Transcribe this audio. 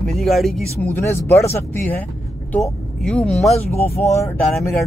मेरी गाड़ी की स्मूथनेस बढ़ सकती है, तो you must go for dynamic.